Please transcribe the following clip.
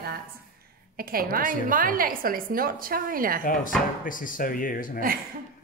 That. Okay, my next one is not China. Oh, so this is so you, isn't it?